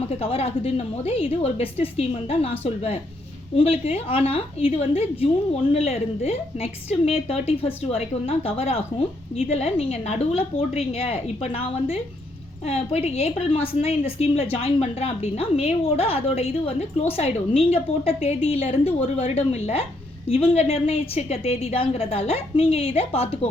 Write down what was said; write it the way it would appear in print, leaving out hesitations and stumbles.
நமக்கு கவர் ஆகுதுன்னும் போது இது ஒரு பெஸ்ட்டு ஸ்கீமுன்னு தான் நான் சொல்வேன் உங்களுக்கு. ஆனால் இது வந்து ஜூன் 1லேருந்து நெக்ஸ்ட் மே 31 வரைக்கும் தான் கவர் ஆகும். இதில் நீங்கள் நடுவில் போடுறீங்க, இப்போ நான் வந்து போயிட்டு ஏப்ரல் மாதம் தான் இந்த ஸ்கீமில் ஜாயின் பண்ணுறேன் அப்படின்னா மேவோட அதோட இது வந்து க்ளோஸ் ஆகிடும். நீங்கள் போட்ட தேதியிலேருந்து ஒரு வருடம் இல்லை, இவங்க நிர்ணயிச்சிருக்க தேதி தாங்கிறதால நீங்கள் இதை பார்த்துக்கோங்க.